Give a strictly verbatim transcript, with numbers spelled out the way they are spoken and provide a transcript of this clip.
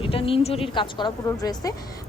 এটা নিমজরির কাজ করা পুরো ড্রেসে।